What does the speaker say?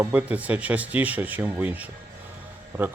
Робити це частіше, ніж в інших.